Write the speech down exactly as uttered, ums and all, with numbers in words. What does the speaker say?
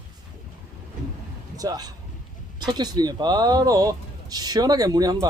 자, 첫 캐스팅에 바로 시원하게 문이 한 방.